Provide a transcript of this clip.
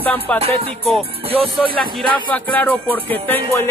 Tan patético. Yo soy la jirafa, claro, porque tengo el